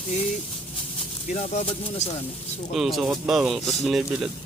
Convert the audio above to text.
Eh, binababad muna sa ano? Sukat bawang. Sukot bawang, tapos binibilad.